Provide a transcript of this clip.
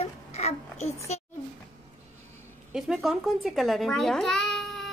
अब इसे इसमें कौन कौन से कलर हैं? वाइट है।